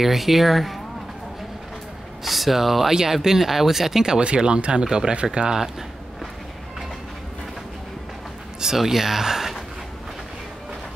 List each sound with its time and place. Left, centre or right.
0.0 s speech: centre
2.2 s speech: centre
4.2 s speech: right
8.5 s speech: centre